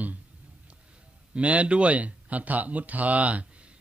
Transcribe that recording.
แม้ด้วยหัตถมุทธา